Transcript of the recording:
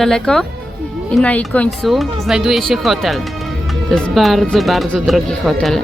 Daleko i na jej końcu znajduje się hotel. To jest bardzo, bardzo drogi hotel.